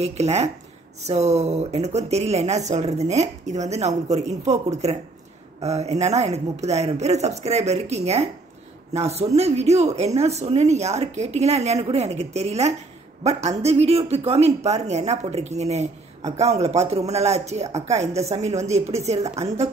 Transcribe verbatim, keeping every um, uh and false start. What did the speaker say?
கேட்கல. ஸோ எனக்கும் தெரியல என்ன சொல்கிறதுன்னு. இது வந்து நான் உங்களுக்கு ஒரு இன்ஃபோ கொடுக்குறேன். என்னென்னா எனக்கு முப்பதாயிரம் பேர் சப்ஸ்கிரைபர் இருக்கீங்க. நான் சொன்ன வீடியோ என்ன சொன்னேன்னு யார் கேட்டிங்களா இல்லையான்னு கூட எனக்கு தெரியல. பட் அந்த வீடியோ போய் காமெண்ட் பாருங்கள் என்ன போட்டிருக்கீங்கன்னு. அக்கா உங்களை பார்த்து ரொம்ப நல்லா ஆச்சு, அக்கா இந்த சமையல் வந்து எப்படி செய்கிறது அந்த.